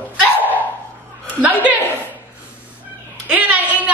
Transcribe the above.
No, you didn't. It ain't.